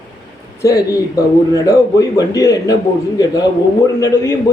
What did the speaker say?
சரி, இப்போ ஒரு நடவை போய் வண்டியில் என்ன போகுதுன்னு கேட்டால் ஒவ்வொரு நடவையும் போய்.